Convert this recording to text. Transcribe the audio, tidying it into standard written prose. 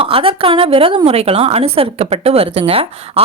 அதற்கான விரத முறைகளும் அனுசரிக்கப்பட்டு வருதுங்க.